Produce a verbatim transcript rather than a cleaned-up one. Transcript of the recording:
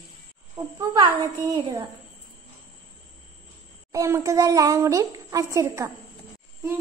ഉപ്പ് പാകത്തിന് ഇടുക. അപ്പൊ നമുക്കിതെല്ലാം കൂടി അരച്ചെടുക്കാം.